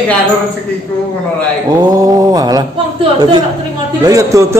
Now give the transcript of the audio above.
Karo rezekiku ngono lae. Oh, alah. Wong dodol kok trimo. Lah ya dodol.